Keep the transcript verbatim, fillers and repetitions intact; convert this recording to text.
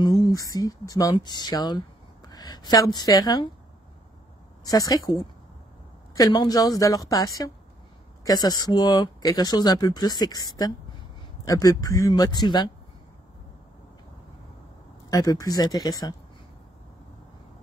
Nous aussi, du monde qui chiale. Faire différent, ça serait cool. Que le monde jase de leur passion. Que ce soit quelque chose d'un peu plus excitant, un peu plus motivant, un peu plus intéressant.